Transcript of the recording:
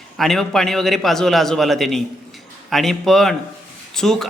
आणि मग पाणी वगैरे पाजवलं आजोबाला त्यांनी. आणि पण चूक.